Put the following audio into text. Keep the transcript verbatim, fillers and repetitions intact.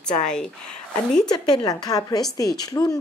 ใจ อันนี้จะเป็นหลังคา Prestige รุ่น